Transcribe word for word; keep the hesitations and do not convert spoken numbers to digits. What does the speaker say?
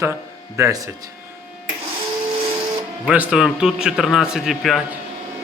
десять. Виставимо тут чотирнадцять і п'ять.